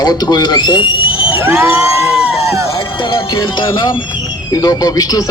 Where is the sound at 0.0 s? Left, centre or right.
Left.